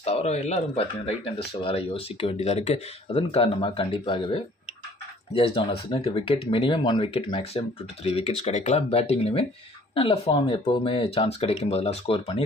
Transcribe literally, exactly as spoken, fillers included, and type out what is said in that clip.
தவிர எல்லாரும் பார்த்தீங்கன்னா ரைட் ஹேண்டர்ஸ் வர யோசிக்க வேண்டியதாக இருக்குது. அதன் காரணமாக கண்டிப்பாகவே ஜேஸ் டொனால்ட்சனுக்கு wicket minimum one wicket, maximum two to three wickets கிடைக்கலாம். பேட்டிங்லையுமே நல்ல ஃபார்ம், எப்போவுமே சான்ஸ் கிடைக்கும் போதெல்லாம் ஸ்கோர் பண்ணி.